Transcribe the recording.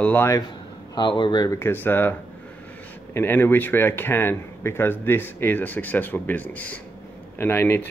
Live, however, because in any which way I can, because this is a successful business and I need.